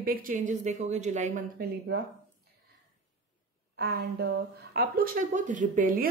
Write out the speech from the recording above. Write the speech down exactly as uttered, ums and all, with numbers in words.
Big changes देखोगे जुलाई month में Libra. And uh, आप लोग शायद बहुत रिबेलियस।